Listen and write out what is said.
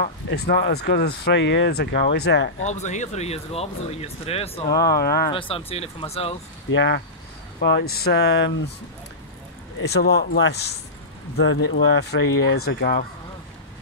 It's not as good as 3 years ago, is it? Well, I wasn't here 3 years ago, I was only yesterday, so All right. First time seeing it for myself. Yeah. Well, it's a lot less than it were 3 years ago.